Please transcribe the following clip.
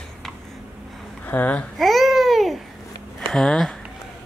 Huh? Huh?